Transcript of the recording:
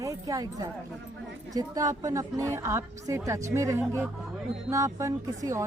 है क्या एग्जैक्टली? जितना अपन अपने आप से टच में रहेंगे, उतना अपन किसी और।